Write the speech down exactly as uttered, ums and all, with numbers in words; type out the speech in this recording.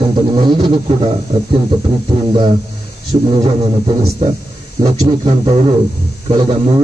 ಅಂತ ನಿಮ್ಮೆಲ್ಲರಿಗೂ ಕೂಡ ಅತ್ಯಂತ ಪ್ರೀತಿಯಿಂದ ಶು- ಮುಂಜಾನೆಯನ್ನು ತಿಳಿಸ್ತಾ, ಲಕ್ಷ್ಮೀಕಾಂತ್ ಅವರು ಕಳೆದ.